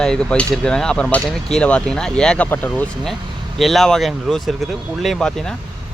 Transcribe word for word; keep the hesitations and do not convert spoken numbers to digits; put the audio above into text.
இது பதிச்சிருக்கிறாங்க. அப்புறம் பார்த்தீங்கன்னா கீழே பார்த்தீங்கன்னா ஏகப்பட்ட ரோஸுங்க, எல்லா வகையான ரோஸ் இருக்குது. உள்ளேயும் பார்த்தீங்கன்னா.